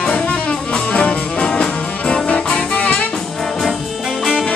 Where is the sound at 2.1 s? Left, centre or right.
Left.